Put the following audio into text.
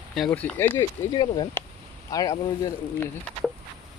হ্যাঁ করছি, এই যে এই জায়গাটা দেন, আর আবার ওই যে।